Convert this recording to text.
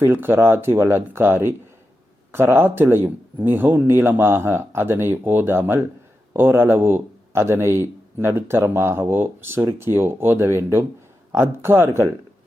Fill karate வல் அத்காரி, கராத்திலையும் மிகவும் நீளமாக அதனை ஓதாமல் ஓரளவு அதனை நடுத்தரமாகவோ சுருக்கியோ ஓத வேண்டும். அத்கார்கள்.